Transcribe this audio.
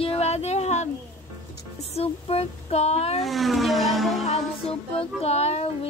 You rather have super car? You rather have super car?